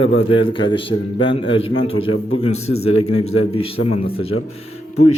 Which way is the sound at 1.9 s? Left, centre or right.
Left.